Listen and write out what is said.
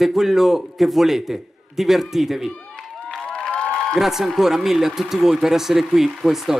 Quello che volete, divertitevi. Grazie ancora mille a tutti voi per essere qui quest'oggi.